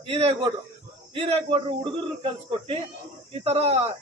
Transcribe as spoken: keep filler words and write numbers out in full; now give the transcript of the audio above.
ಹಿರೇಗೌಡರು ಹಿರೇಗೌಡರು ಹುಡುಗರನ್ನ ಕಲ್ಸ್ಕೊಟ್ಟು ಈ ಥರ.